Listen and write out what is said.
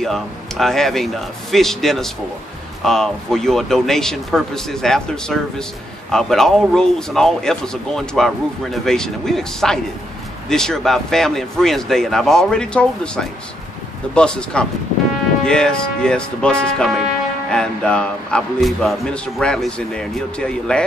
Having fish dinners for your donation purposes after service. But all roads and all efforts are going to our roof renovation. And we're excited this year about Family and Friends Day. And I've already told the saints the bus is coming. Yes, yes, the bus is coming. And I believe Minister Bradley's in there, and he'll tell you last